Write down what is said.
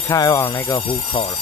开往那个湖口了。